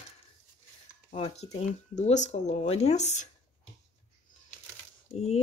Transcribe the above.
Ó, aqui tem duas colônias. E